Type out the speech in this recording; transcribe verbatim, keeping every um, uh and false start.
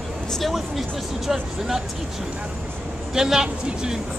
Stay away from these Christian churches. They're not teaching. They're not teaching.